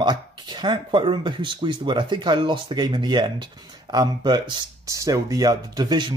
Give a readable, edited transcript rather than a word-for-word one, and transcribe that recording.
I can't quite remember who squeezed the word. I think I lost the game in the end, but still, the division